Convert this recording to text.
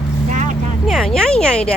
จ้า จ้า เนี่ย ใหญ่ๆ เด้